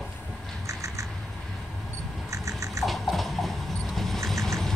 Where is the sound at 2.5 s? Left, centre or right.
Right.